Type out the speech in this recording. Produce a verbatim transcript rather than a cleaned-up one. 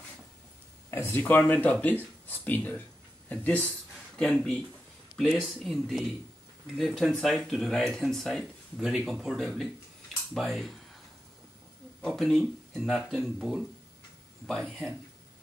as requirement of the spinner. And this can be placed in the left hand side to the right hand side very comfortably by opening a nut and bolt by hand.